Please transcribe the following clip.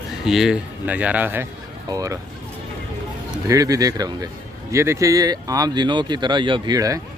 ये नज़ारा है और भीड़ भी देख रहे होंगे। ये देखिए, ये आम दिनों की तरह यह भीड़ है।